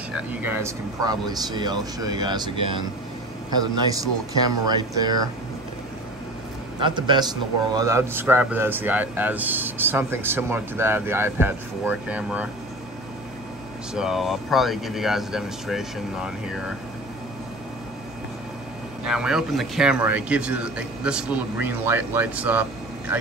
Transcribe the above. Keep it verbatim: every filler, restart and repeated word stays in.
You guys can probably see, I'll show you guys again. Has a nice little camera right there. Not the best in the world. I would describe it as the as something similar to that of the iPad four camera. So I'll probably give you guys a demonstration on here. Now when we open the camera, it gives you this little green light lights up. I